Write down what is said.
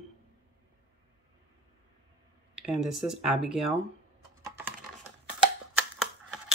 And this is Abigail.